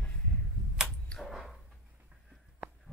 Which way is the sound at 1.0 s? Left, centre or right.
Centre.